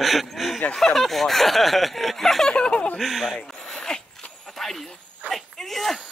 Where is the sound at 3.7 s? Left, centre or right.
Centre.